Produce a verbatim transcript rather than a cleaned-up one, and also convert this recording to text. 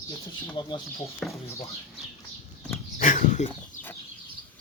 Getir şunu bak nasıl pof kuruyor bak.